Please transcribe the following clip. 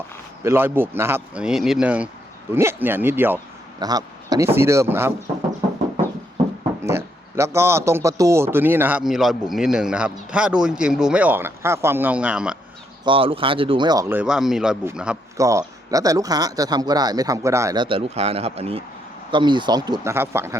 เป็นรอยบุบนะครับ อันนี้นิดนึงตรงนี้เนี่ยนิดเดียวนะครับ อันนี้สีเดิมนะครับ เนี่ยแล้วก็ตรงประตูตัวนี้นะครับ มีรอยบุบนิดนึงนะครับ ถ้าดูจริงๆดูไม่ออกนะถ้าความเงางามอ่ะก็ลูกค้าจะดูไม่ออกเลยว่ามีรอยบุบนะครับ ก็แล้วแต่ลูกค้าจะทำก็ได้ไม่ทำก็ได้ แล้วแต่ลูกค้านะครับ อันนี้ก็มี 2 จุดนะครับ ฝั่งทาง